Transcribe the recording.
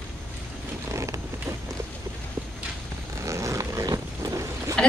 And